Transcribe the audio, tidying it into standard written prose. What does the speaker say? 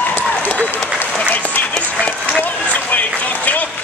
But I see this rat runs away, Doctor.